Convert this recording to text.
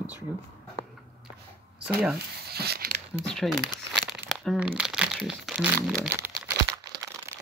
It's real. So yeah, let's try these. Let's try this.